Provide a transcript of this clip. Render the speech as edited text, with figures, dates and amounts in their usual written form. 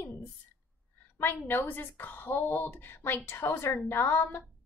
My nose is cold. My toes are numb.